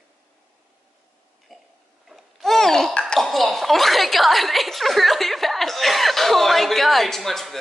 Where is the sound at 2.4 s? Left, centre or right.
Centre.